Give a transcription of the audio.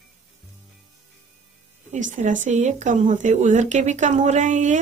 इस तरह से ये कम होते, उधर के भी कम हो रहे हैं ये।